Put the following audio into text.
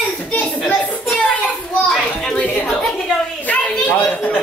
Is this mysterious water? Emily, you help me. You don't need it.